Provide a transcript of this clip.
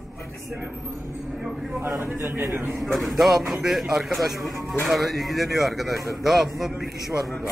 Arada bir döndürüyoruz. Tabii devamlı bir arkadaş bunlarla ilgileniyor arkadaşlar. Devamlı bir kişi var burada.